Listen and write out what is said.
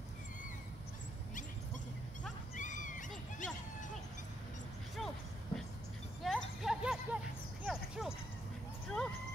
Ready? Okay. Come. Stay here. Quick. Through. Here, here, here, here, here. Through. Through.